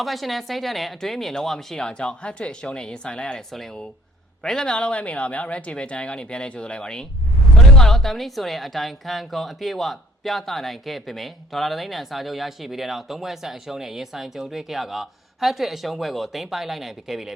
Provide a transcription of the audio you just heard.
Professional စိတ်ဓာတ်နဲ့အတွေးအမြင်လုံးဝမရှိတာကြောင့် hat trick အရှုံးနဲ့ရင်ဆိုင်လိုက်ရတဲ့ဆိုလင်းဦး။ပရိသတ်များအားလုံးပဲမင်္ဂလာပါ။ Red TV တိုင်းကနေပြန်လည်ကြိုဆိုလိုက်ပါတယ်။ဆိုလင်းကတော့တမ်မလိဆိုတဲ့အတိုင်းခံကုန်အပြည့်အဝပြသနိုင်ခဲ့ပေမဲ့ဒေါ်လာတသိန်းတန်စာချုပ်ရရှိပြီးတဲ့နောက်သုံးပွဲဆက်အရှုံးနဲ့ရင်ဆိုင်ကြုံတွေ့ခဲ့ရက hat trick အရှုံးပွဲကိုသိမ်းပိုက်လိုက်နိုင်ခဲ့ပြီလေ။